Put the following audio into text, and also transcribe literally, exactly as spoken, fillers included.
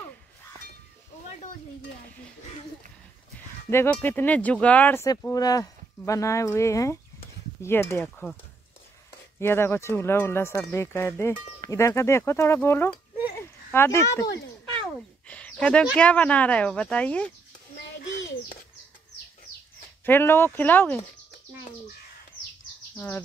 Overdose हो गया। देखो कितने जुगाड़ से पूरा बनाए हुए हैं। ये देखो, ये देखो चूल्हा वूल्हा सब देख कर दे। इधर का देखो थोड़ा, बोलो आदित्य, कहते क्या बना रहे हो बताइए। मैगी। फिर लोगों को खिलाओगे? नहीं। और।